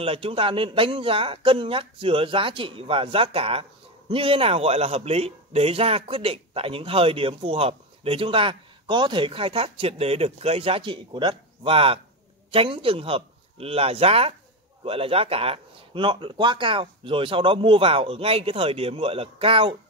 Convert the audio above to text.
Là chúng ta nên đánh giá, cân nhắc giữa giá trị và giá cả như thế nào gọi là hợp lý để ra quyết định tại những thời điểm phù hợp để chúng ta có thể khai thác triệt để được cái giá trị của đất và tránh trường hợp là giá gọi là giá cả nó quá cao rồi sau đó mua vào ở ngay cái thời điểm gọi là cao.